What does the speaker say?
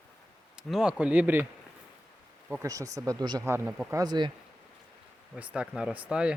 Ну а колібрі поки що себе дуже гарно показує. Ось так наростає.